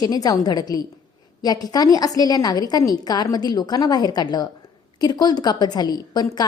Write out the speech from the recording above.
दिशेने जाऊन धडकली. या ठिकाणी असलेल्या नागरिकांनी कारमधील लोकांना बाहेर काढलं. किरकोळ दुखापत झाली, पण कार.